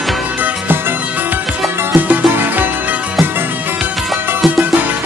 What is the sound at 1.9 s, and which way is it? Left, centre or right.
Music, right.